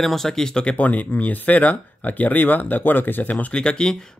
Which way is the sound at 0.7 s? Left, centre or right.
Left.